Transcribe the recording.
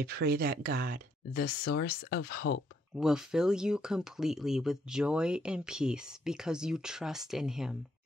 I pray that God, the source of hope, will fill you completely with joy and peace because you trust in Him.